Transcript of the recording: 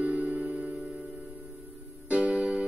(no speech)